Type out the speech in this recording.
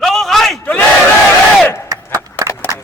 เราคือใคร